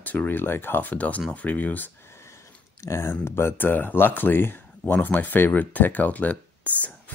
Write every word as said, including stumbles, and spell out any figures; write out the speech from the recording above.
To read like half a dozen of reviews. And but uh, luckily, one of my favorite tech outlets,